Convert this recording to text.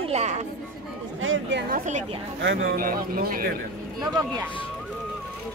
Ay, dia, no, select ya. No, no, no, no.